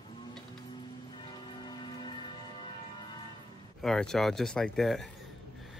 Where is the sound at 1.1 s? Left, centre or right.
Centre.